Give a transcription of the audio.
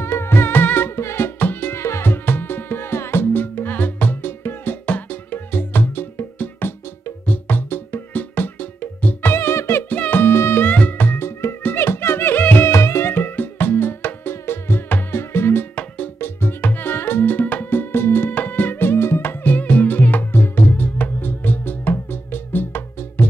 Geningan abdi. Aya beja dikawinkeun, dikawinkeun.